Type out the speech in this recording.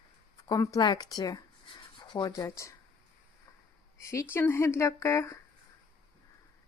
В комплекті входять фітінги для кег.